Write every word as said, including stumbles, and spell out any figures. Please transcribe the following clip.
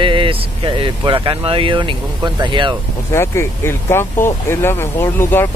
Es que por acá no ha habido ningún contagiado. O sea que el campo es el mejor lugar.